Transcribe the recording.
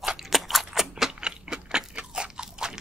(no speech)